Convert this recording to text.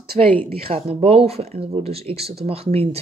2 die gaat naar boven en dat wordt dus x tot de macht min